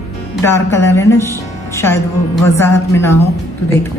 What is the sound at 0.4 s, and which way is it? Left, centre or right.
A woman's voice, centre.